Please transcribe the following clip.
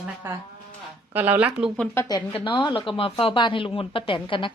นะคะ ก็เรารักลุงพลป้าแตนกันเนาะเราก็มาเฝ้าบ้านให้ลุงพลป้าแตนกันนะคะ